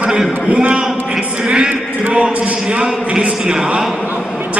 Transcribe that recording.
하는 O나 X를 들어주시면 되겠습니다. 자,